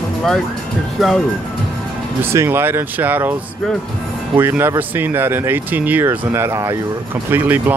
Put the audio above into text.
Light and shadows. You're seeing light and shadows? Yes. We've never seen that in 18 years in that eye. You were completely blind.